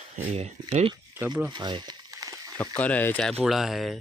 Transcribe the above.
ये नहीं चबड़ो है, शक्कर है, चाय पोड़ा है।